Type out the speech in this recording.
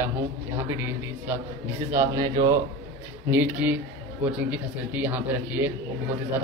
हूँ। यहाँ पे डीसी साहब ने जो नीट की कोचिंग की फैसिलिटी यहाँ पे रखी है, वो बहुत ही ज़्यादा।